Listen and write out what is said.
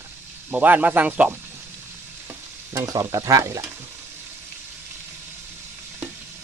เมื่อวานมาสั่งซ่อม นั่งซ่อมกระทะนี่แหละ